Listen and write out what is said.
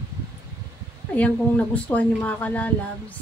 Ayan, kung nagustuhan nyo mga kalalabs.